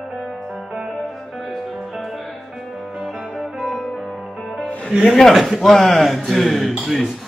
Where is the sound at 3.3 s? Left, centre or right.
Centre.